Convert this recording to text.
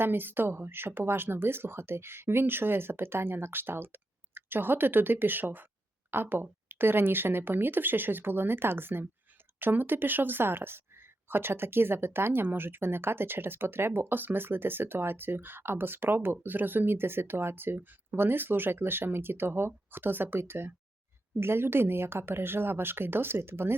Замість того, щоб уважно вислухати, він чує запитання на кшталт: "Чого ти туди пішов?" Або "Ти раніше не помітив, що щось було не так з ним? Чому ти пішов зараз?" Хоча такі запитання можуть виникати через потребу осмислити ситуацію або спробу зрозуміти ситуацію, вони служать лише меті того, хто запитує. Для людини, яка пережила важкий досвід, вони